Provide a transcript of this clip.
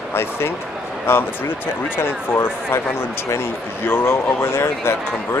I think. It's retailing for 520 euro over there. That converted.